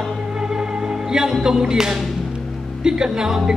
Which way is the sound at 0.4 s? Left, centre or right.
Centre.